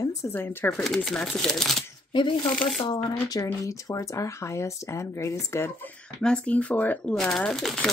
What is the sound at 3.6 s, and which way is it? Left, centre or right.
Speech, left.